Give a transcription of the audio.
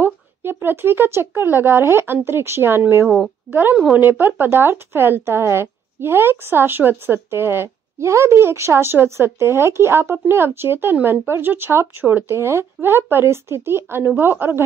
या पृथ्वी का चक्कर लगा रहे अंतरिक्ष यान में हो, गर्म होने पर पदार्थ फैलता है। यह एक शाश्वत सत्य है। यह भी एक शाश्वत सत्य है कि आप अपने अवचेतन मन पर जो छाप छोड़ते हैं वह परिस्थिति, अनुभव और